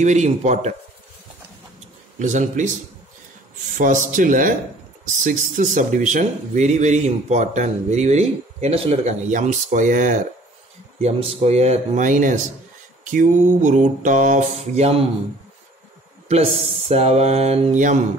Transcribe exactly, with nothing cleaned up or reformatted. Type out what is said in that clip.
Very important. Listen please. ஃபர்ஸ்டில் sixth subdivision very very important. Very very என்ன சொல்லியிருக்காங்க? M square m square minus cube root of m plus seven m.